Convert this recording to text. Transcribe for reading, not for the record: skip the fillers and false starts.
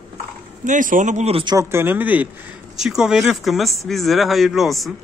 Neyse, onu buluruz. Çok da önemli değil. Chico ve Rıfkı'mız bizlere hayırlı olsun.